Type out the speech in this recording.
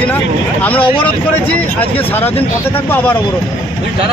না, আমরা অবরোধ করেছি, আজকে সারাদিন পথে থাকবো, আবার অবরোধ।